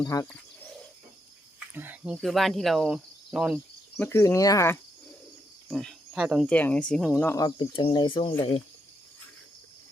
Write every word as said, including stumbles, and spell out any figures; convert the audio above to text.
พัก นี่คือบ้านที่เรานอนเมื่อคืนนี้นะคะ อ่ะถ้าตอนแจ้งนี่สิหูเนาะว่าเป็นจังใดส่งใด